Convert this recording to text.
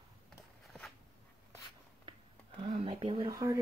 Oh, might be a little harder.